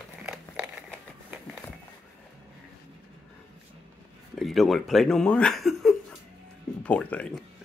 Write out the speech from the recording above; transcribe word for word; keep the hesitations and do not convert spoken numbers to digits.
You don't want to play no more? Poor thing.